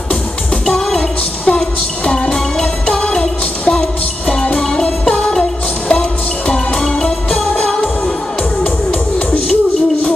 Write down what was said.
Тарач, тач, тарара, тарач, тач, тарара, тарач, тач, тарара, тара. Жу-жу-жу.